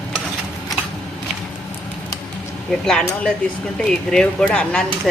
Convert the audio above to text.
ఇట్లా అన్నంలో తీసుకుంటే ఈ గ్రేవీ కూడా అన్నానికి.